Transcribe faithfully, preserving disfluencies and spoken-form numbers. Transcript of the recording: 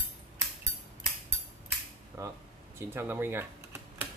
Đó, chín trăm năm mươi ngàn.